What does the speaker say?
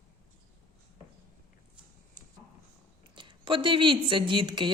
Подивіться, дітки,